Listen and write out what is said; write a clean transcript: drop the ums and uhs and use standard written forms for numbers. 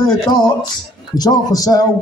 Darts, which are for sale.